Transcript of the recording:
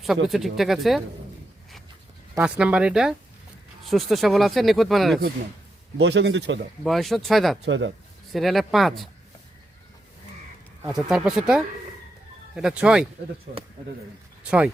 সব কিছু ঠিকঠাক আছে। 5 নাম্বার এটা সুস্থ সবল আছে, নিখুঁত মানের আছে। নিখুঁত না, বয়সও কিন্তু 6 দাঁত। বয়স 6 দাঁত। 6 দাঁত। সিরিয়ালের 5। আচ্ছা, তারপর সেটা এটা 6। এটা 6, এটা দেখেন। 6।